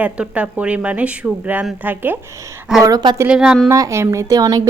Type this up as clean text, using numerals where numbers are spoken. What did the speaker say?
এতটা পরিমাণে সুঘ্রাণ থাকে। বড় পাতিলের রান্না এমনিতে অনেক।